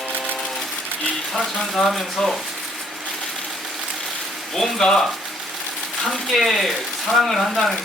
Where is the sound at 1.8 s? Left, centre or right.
Centre.